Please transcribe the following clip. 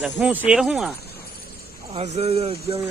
શું છે શું આ? આ.